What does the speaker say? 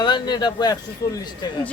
Net আপু 140 টাকা।